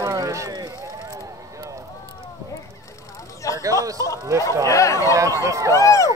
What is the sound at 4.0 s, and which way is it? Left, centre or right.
Speech, left.